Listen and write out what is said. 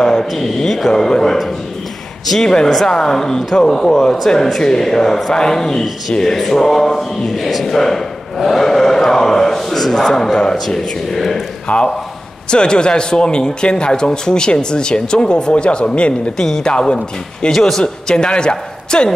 第一个问题，基本上已透过正确的翻译解说，已经得到了适当的解决。好，这就在说明天台宗出现之前，中国佛教所面临的第一大问题，也就是简单来讲，正。